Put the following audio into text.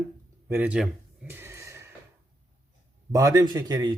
vereceğim. Badem şekeri.